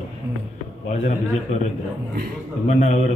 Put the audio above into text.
ಭಾಳ ಜನ BJP ಅವರು ಇದ್ದರು. ತಿಮ್ಮಣ್ಣ ಅವರು.